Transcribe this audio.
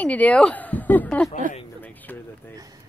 To do. We're trying to make sure that they.